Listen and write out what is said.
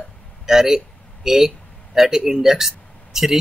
array A at index 3.